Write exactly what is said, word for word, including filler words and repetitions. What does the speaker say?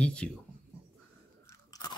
E Q.